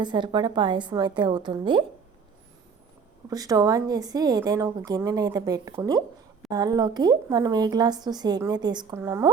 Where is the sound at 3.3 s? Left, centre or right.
Centre.